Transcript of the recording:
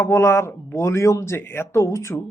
বলার ভলিউম যে এত উঁচু।